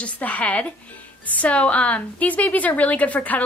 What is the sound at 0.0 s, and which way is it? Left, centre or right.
A woman's voice, left.